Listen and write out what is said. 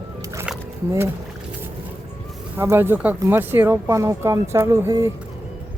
ને આ બાજુ કાંક મરચી રોપવાનું કામ ચાલુ છે.